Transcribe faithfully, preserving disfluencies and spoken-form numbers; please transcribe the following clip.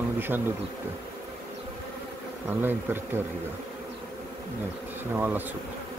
Dicendo tutte. Ma lei è imperterrita. Niente, se ne va là sotto.